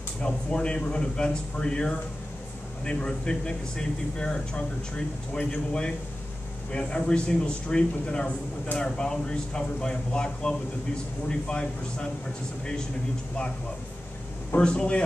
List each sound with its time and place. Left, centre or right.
0.2 s speech: centre
14.6 s speech: centre